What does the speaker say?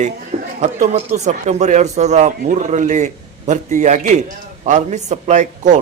19 September 2003ರಲ್ಲಿ ಭರ್ತಿಯಾಗಿ army supply core.